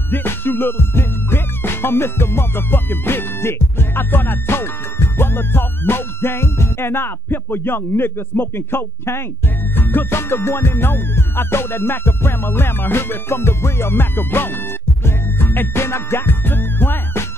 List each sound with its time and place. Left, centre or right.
0.1 s music: left